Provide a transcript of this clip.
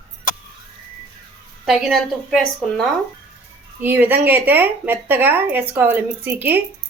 తగినంత ఉప్పు వేసుకుందాం. ఈ విధంగా అయితే మెత్తగా వేసుకోవాలి మిక్సీకి.